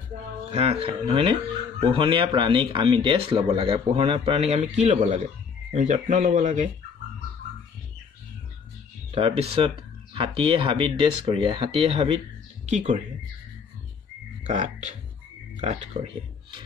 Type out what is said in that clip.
ঘাঁহ খায়, নহয়নে? পোহনীয়া প্ৰাণীক আমি ডেছ ল'ব লাগে। পোহনীয়া প্ৰাণীক আমি কি ল'ব লাগে? আমি যত্ন ল'ব লাগে। তাৰপিছত হাতীয়ে হাবিত ডেছ কঢ়িয়ায়। হাতীয়ে হাবিত কি কঢ়িয়ায়? কাঠ কঢ়িয়ায়।